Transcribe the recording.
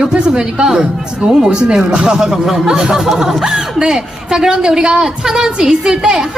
옆에서 뵈니까 네. 진짜 너무 멋있네요, 여러분. 아, 감사합니다. 네. 자, 그런데 우리가 찬원 씨 있을 때.